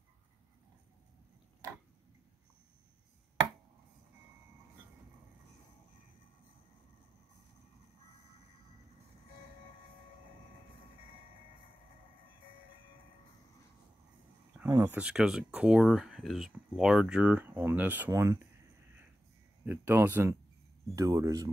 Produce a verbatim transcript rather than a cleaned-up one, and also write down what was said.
I don't know if it's because the core is larger on this one. It doesn't do it as much.